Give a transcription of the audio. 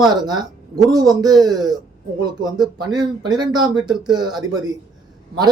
இருங்க. குரு வந்து உங்களுக்கு வந்து 12ஆம் வீட்டிற்கு அதிபதி.